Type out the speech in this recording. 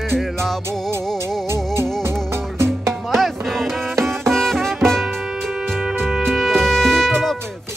El amor. Maestro Don Tito López.